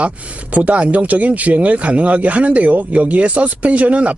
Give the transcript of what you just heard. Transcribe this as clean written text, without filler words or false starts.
보다 안정적인 주행을 가능하게 하는데요. 여기에 서스펜션은